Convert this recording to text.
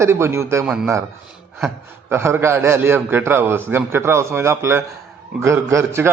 तरी बनवतंय म्हणणार. तर गाडी आली MK travels. MK travels म्हणजे आपल्या घरची.